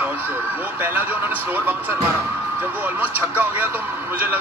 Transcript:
वो पहला जो उन्होंने स्लोअर बाउंसर मारा, जब वो ऑलमोस्ट छक्का हो गया तो मुझे लगा।